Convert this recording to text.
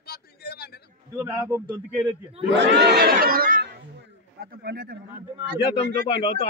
Ndio mea muntu nthikiritie. Ndio muntu kwenda.